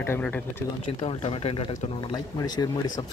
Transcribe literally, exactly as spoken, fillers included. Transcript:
Time rate Chintamani tomato ಏನು rate ಆಗ್ತದೆ ನೋಡೋಣ. ಲೈಕ್ ಮಾಡಿ, ಶೇರ್ ಮಾಡಿ, ಸಬ್ಸ್ಕ್ರೈಬ್.